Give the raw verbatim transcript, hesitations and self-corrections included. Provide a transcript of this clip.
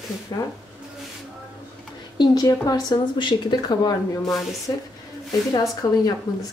Tekrar. İnce yaparsanız bu şekilde kabarmıyor maalesef. Biraz kalın yapmanız